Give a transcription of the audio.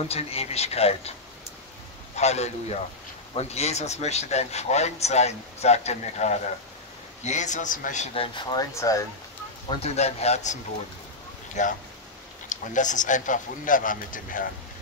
Und in Ewigkeit. Halleluja. Und Jesus möchte dein Freund sein, sagt er mir gerade. Jesus möchte dein Freund sein und in deinem Herzen wohnen. Ja. Und das ist einfach wunderbar mit dem Herrn.